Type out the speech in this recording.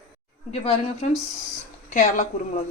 இங்கே பாருங்கள் ஃப்ரெண்ட்ஸ், கேரளா குருமிளகு.